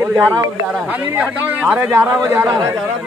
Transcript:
जा रहा हूँ, जा रहा हूँ, अरे जा रहा हूँ, जा रहा हूँ।